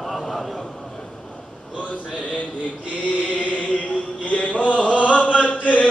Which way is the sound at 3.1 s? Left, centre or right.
Left.